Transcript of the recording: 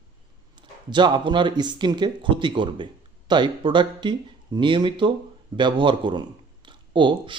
যা আপনার স্কিনকে ক্ষতি করবে। তাই প্রোডাক্টটি নিয়মিত ব্যবহার করুন ও।